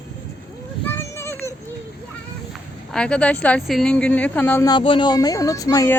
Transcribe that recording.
Buradan ne diyeceğim? Arkadaşlar, Selin'in Günlüğü kanalına abone olmayı unutmayın.